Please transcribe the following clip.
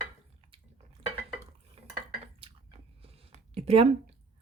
І прям.